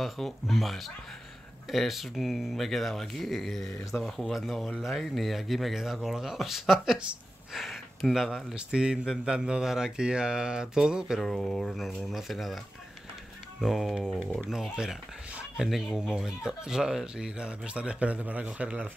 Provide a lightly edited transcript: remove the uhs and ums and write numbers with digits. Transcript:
Más. Me he quedado aquí, estaba jugando online y aquí me he quedado colgado, ¿sabes? Nada, le estoy intentando dar aquí a todo, pero no hace nada. No opera en ningún momento, ¿sabes? Y nada, me están esperando para coger el.